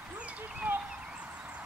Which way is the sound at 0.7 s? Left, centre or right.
Right.